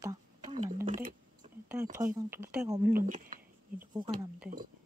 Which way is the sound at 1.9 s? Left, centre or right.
Centre.